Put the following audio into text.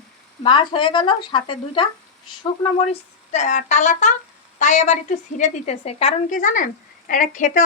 মাছ হয়ে গেল, সাথে দুইটা শুকনো মরিচ টালাতা, তাই আবার একটু ছিঁড়ে দিতেছে, কারণ কি জানেন, এটা খেতে।